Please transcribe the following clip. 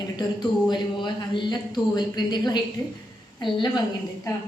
ഒരു തൂവൽ പോലെ നല്ല തൂവൽ പ്രിന്റുകളായിട്ട് നല്ല ഭംഗിയുണ്ട് കേട്ടോ.